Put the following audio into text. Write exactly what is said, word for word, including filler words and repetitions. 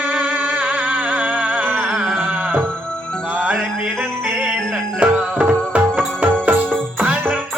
வாழ பிறந்தேன் அண்ணா.